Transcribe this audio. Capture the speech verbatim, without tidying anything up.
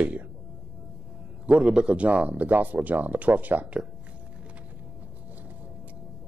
Go to the book of John, the Gospel of John, the twelfth chapter.